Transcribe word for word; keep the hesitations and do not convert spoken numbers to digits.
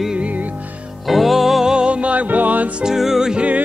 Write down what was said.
All my wants to Him.